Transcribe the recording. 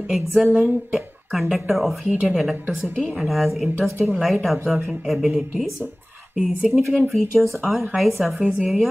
Excellent conductor of heat and electricity and has interesting light absorption abilities. The significant features are high surface area,